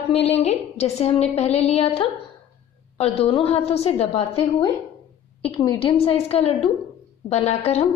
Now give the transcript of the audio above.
में लेंगे जैसे हमने पहले लिया था, और दोनों हाथों से दबाते हुए एक मीडियम साइज का लड्डू बनाकर हम।